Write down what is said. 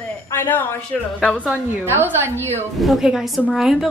I know, I should have. That was on you. That was on you. Okay guys, so Mariah and Bill